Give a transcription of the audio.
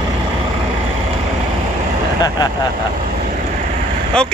Okay.